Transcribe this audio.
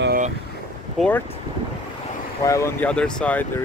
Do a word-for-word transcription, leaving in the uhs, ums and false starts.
Port, while on the other side there